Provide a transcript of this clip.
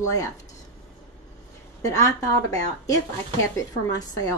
Left that I thought about if I kept it for myself.